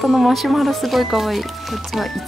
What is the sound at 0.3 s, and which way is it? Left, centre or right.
Speech, centre.